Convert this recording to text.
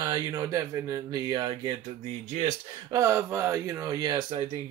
You know, definitely get the gist of, you know, yes, I think.